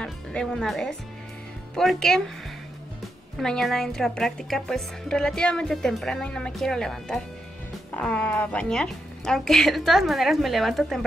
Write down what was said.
De una vez, porque mañana entro a práctica pues relativamente temprano y no me quiero levantar a bañar, aunque de todas maneras me levanto temprano.